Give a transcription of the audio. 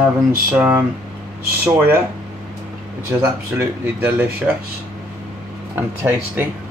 Having some soya, which is absolutely delicious and tasty.